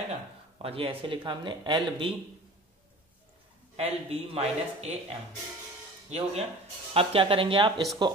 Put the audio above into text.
आएगा। और ये ऐसे लिखा हमने LB minus AM, ये हो गया। अब क्या करेंगे आप, इसको।